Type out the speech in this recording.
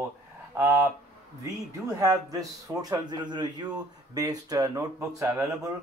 We do have this 4700U based notebooks available.